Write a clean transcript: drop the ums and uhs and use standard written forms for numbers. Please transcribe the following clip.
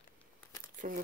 From the